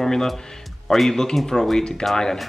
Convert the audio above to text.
Formula? Are you looking for a way to guide on